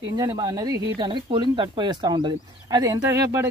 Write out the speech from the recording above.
Engine అనేది heat అనేది cooling తక్కువ చేస్తూ ఉంటుంది. అది ఎంతసేపటికి.